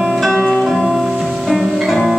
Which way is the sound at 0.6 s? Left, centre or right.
Centre.